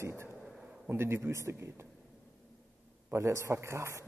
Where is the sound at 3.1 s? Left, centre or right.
Right.